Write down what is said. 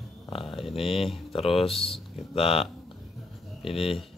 Nah, ini terus kita pilih.